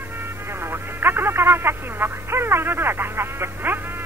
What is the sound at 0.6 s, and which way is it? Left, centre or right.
Speech, right.